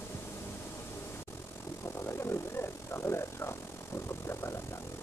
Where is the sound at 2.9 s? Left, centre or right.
Left.